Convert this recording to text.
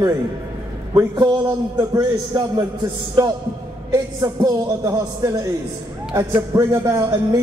We call on the British government to stop its support of the hostilities and to bring about immediate.